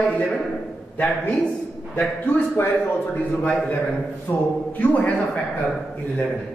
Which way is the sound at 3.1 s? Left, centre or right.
Centre.